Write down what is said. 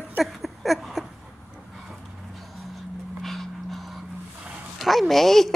Hi, May.